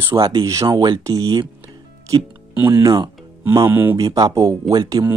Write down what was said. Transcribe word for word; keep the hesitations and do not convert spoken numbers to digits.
Swa de jan wè l te ye, kit moun nan manman w oubyen papa w wè l te mouri.